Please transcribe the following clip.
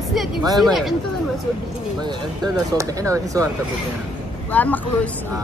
Sideed igu siinay Maya, maya. Cuntadan waa soo bixinay. Maya, cuntada soo bixina, wixii soo harta bixina. Waa maqloosi.